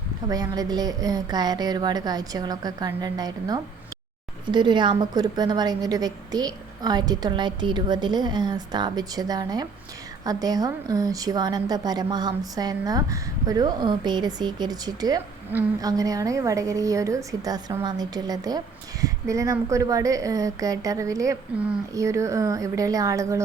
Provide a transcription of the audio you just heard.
അപ്പോൾ ഞങ്ങളിതിൽ കയറി ഒരുപാട് കാഴ്ചകളൊക്കെ കണ്ടിട്ടുണ്ടായിരുന്നു. ഇതൊരു രാമക്കുറുപ്പ് എന്ന് പറയുന്നൊരു വ്യക്തി 1920 സ്ഥാപിച്ചതാണ്. അദ്ദേഹം ശിവാനന്ദ പരമഹംസ എന്ന ഒരു പേര് സ്വീകരിച്ചിട്ട് അങ്ങനെയാണ് വടകര ഈ ഒരു സിദ്ധാശ്രമം വന്നിട്ടുള്ളത്. ഇതിൽ നമുക്കൊരുപാട് കേട്ടറിവിൽ ഈ ഒരു ഇവിടെയുള്ള ആളുകൾ.